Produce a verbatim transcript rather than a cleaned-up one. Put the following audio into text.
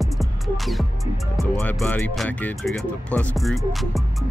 Got the wide body package. We got the plus group.